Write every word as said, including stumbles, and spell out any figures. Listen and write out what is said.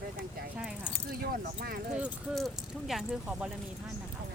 เลยตั้งใจ ใช่ค่ะ คือโยนออกมาเลย คือคือทุกอย่างคือขอบารมีท่านนะคะ